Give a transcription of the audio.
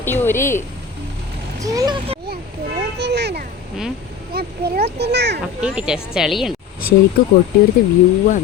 കൊട്ടിയൂര്. ചളിയുണ്ട്. ശരിക്കും കൊട്ടിയൂരത്തെ വ്യൂ ആണ്.